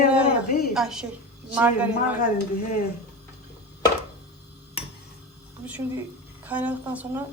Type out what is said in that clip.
Değil. Ay şey, margarin. Margarindi he. Bu şimdi kaynadıktan sonra.